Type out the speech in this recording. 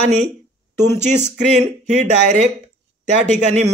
आणि तुमची स्क्रीन ही डायरेक्ट त्या ठिकाणी.